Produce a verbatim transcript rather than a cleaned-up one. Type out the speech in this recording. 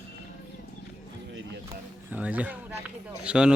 હવે જો સોનું.